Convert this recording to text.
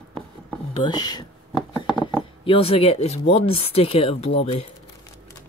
Bush. You also get this one sticker of Blobby.